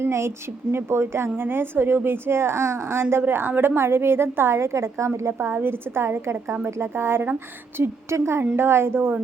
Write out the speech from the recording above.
Night ഷിഫ്റ്റിന് പോയിട്ട് അങ്ങനെ സ്വരൂപിച്ച് എന്താ പറയുക, അവിടെ മഴ പെയ്താൽ താഴെ കിടക്കാൻ പറ്റില്ല, പാ വിരിച്ച് താഴെ കിടക്കാൻ പറ്റില്ല. കാരണം ചുറ്റും കണ്ടമായതുകൊണ്ട്.